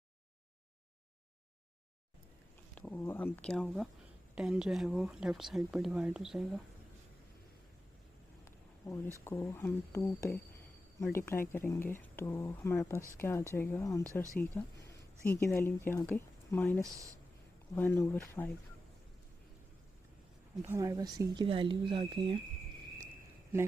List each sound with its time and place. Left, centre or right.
2.7 s speech: centre
8.5 s a sound: centre
9.2 s speech: centre
20.6 s speech: centre